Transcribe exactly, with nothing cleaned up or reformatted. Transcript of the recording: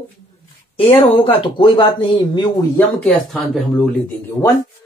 Air होगा तो कोई बात नहीं, म्यू एम के स्थान पे हम लोग लिख देंगे वन।